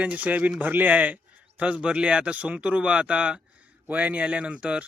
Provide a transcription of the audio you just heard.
त्यांची सोयाबीन भरले आहे, ठस भरले आहे. आता सोंगतो बा आता वयाने आल्यानंतर.